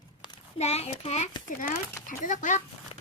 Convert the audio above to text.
네, 이렇게 지금 다 뜯었고요.